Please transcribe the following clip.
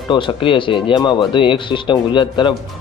સક્રિય છે, જેમાં વધુ એક સિસ્ટમ ગુજરાત તરફ.